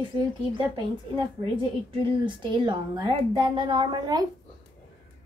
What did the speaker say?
If you keep the paints in the fridge, it will stay longer than the normal life.